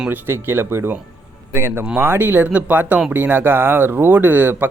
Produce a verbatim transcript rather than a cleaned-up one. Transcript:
முடிச்சுட்டு கீழே போயிடுவோம். இந்த மாடியிலேருந்து பார்த்தோம் அப்படின்னாக்கா ரோடு.